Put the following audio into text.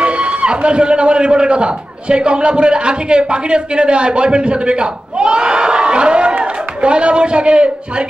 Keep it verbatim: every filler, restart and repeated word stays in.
আপনারা শুনলেন আমার রিপোর্টের কথা, সেই কমলাপুরের আখিকে পাখি ড্রেস কিনে দেয় বয়ফ্রেন্ডের সাথে ব্রেকআপ। কারণ পয়লা বৈশাখে শাড়ি।